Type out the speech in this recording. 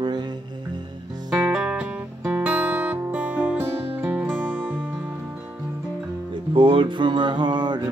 They poured from her heart.